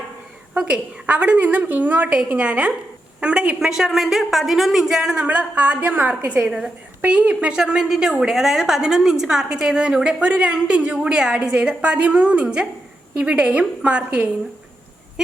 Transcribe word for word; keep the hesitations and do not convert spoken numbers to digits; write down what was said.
Okay, അവിടെ നിന്നും ഇങ്ങോട്ടേക്ക് ഞാൻ നമ്മുടെ ഹിപ്പ് മെഷർമെൻറ്റ് പതിനൊന്ന് ഇഞ്ചാണ് നമ്മൾ ആദ്യം മാർക്ക് ചെയ്തത്. അപ്പോൾ ഈ ഹിപ്പ് മെഷർമെൻറ്റിന്റെ കൂടെ, അതായത് പതിനൊന്ന് ഇഞ്ച് മാർക്ക് ചെയ്തതിന്റെ കൂടെ ഒരു രണ്ട് ഇഞ്ച് കൂടി ആഡ് ചെയ്ത് പതിമൂന്ന് ഇഞ്ച് ഇവിടെയും മാർക്ക് ചെയ്യുന്നു.